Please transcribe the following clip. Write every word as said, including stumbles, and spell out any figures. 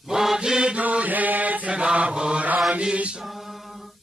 Ngobyi duhetse gahoranisha.